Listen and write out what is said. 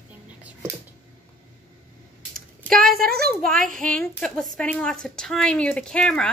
Next round. Guys, I don't know why Hank was spending lots of time near the camera.